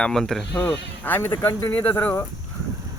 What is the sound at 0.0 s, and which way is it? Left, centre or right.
Speech, centre.